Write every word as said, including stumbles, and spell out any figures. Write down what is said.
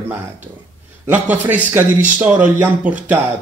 L'acqua fresca di ristoro gli han portato.